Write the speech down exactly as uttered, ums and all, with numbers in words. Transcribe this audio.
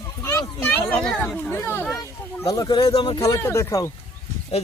ভালো করে এই যে আমার খালাকে দেখাও।